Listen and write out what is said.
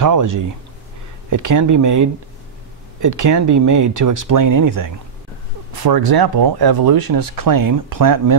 It can be made to explain anything. For example, evolutionists claim plant